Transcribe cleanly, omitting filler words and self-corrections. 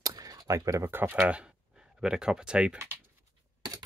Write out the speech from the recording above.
Like a bit of copper tape.